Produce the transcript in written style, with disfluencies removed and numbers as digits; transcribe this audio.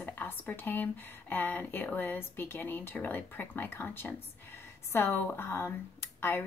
Of aspartame, and it was beginning to really prick my conscience. So I